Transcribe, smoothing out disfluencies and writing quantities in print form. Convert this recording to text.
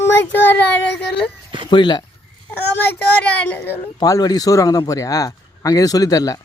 அம்மா சோறு வாங்க சொல்லு. புரியல. அம்மா சோறு வாங்க சொல்லு. பால்வாடிக்கு சோறு வாங்க தான் போறியா? அங்கே எதுவும் சொல்லித் தரல.